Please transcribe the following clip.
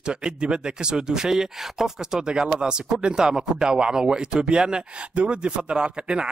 Cid dibadda kasoo duushay. Qof kastoo dagaaladaasi ku dhinta ama ku dhaawacma waa Etoobiyaan. Dowladdii federaalka dhinaca.